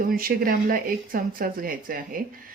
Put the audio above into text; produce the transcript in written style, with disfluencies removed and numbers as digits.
200 ग्रॅमला 1 चमचाच घ्यायचा आहे.